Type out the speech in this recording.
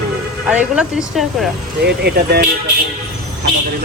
আর এগুলো 30 টাকা করে। এটা দেন, এটা দেন, খাতা দেন।